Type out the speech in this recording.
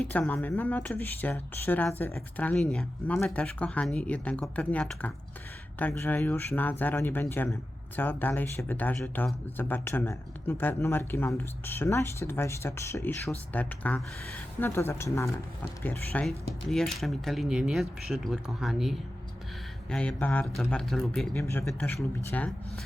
I co mamy? Mamy oczywiście 3 razy ekstra linię. Mamy też, kochani, jednego pewniaczka. Także już na 0 nie będziemy. Co dalej się wydarzy, to zobaczymy. Numerki mam 13, 23 i szósteczka. No to zaczynamy od pierwszej. Jeszcze mi te linie nie zbrzydły, kochani. Ja je bardzo, bardzo lubię. Wiem, że Wy też lubicie.